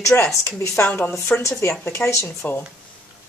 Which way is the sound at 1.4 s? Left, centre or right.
Left.